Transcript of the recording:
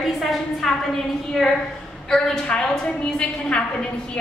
Sessions happen in here. Early childhood music can happen in here.